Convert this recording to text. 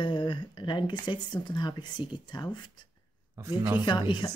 reingesetzt und dann habe ich sie getauft. Wirklich, ja, ich,